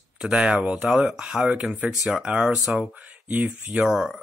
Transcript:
Today I will tell you how you can fix your error. So if your